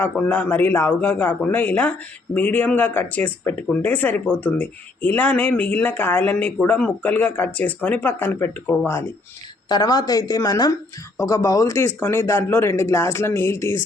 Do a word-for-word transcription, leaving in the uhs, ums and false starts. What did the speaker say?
కాకుండా మరీ లావుగా కాకుండా ఇలా మీడియంగా కట్ చేసి పెట్టుకుంటే సరిపోతుంది. ఇలానే మిగిలిన కాయలన్నీ కూడా ముక్కలుగా కట్ చేసుకొని పక్కన పెట్టుకోవాలి. తర్వాత అయితే మనం ఒక బౌల్ తీసుకొని దాంట్లో రెండు గ్లాసుల నీళ్ళు తీసు.